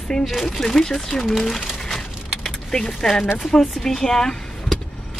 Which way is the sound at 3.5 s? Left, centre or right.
Centre.